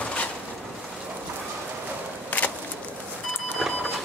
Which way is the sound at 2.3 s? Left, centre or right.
Left.